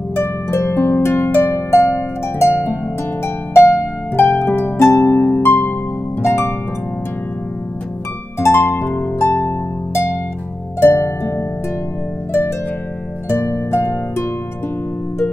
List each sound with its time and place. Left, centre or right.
0.1 s harp: left
2.5 s harp: left
4.1 s harp: left
5.5 s harp: left
6.2 s harp: left
8.4 s harp: left